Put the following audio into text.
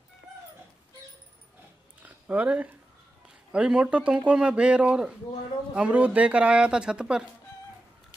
अरे अभी मोटो तुमको मैं बेर और अमरूद देकर आया था छत पर।